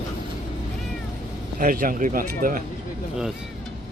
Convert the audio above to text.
Her can kıymetli değil mi? Evet.